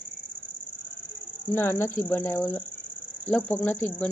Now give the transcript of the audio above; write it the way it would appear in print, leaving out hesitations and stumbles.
ના, નથી બનાવ્યો, લગભગ નથી જ.